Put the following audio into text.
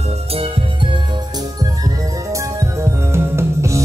(no speech)